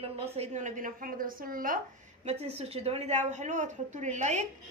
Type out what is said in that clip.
الله سيدنا ونبينا محمد رسول الله. ما تنسوش تدعوني دعوه حلوة وتحطوا لي ال like.